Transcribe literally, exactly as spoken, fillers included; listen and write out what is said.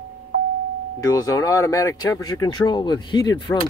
Dual zone automatic temperature control with heated front